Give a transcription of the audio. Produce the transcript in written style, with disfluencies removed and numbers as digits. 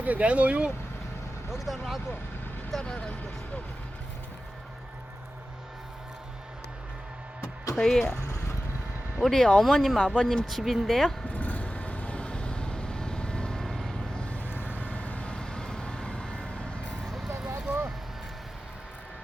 내놓요? 여기다 놔둬. 이따 내가 이거 실어. 저희 우리 어머님 아버님 집인데요. 저기다 놔둬.